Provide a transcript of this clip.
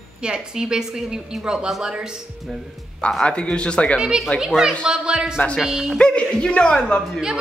Yeah, so you basically, you wrote love letters? Maybe. I think it was just like a, like, Baby, can you write love letters to me? Baby, you know I love you. Yeah,